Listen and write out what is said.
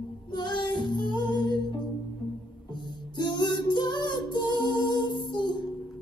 My heart to a goddamn fool.